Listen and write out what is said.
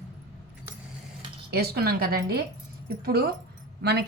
వేసుకున్నాం కదండి. ఇప్పుడు మనకి.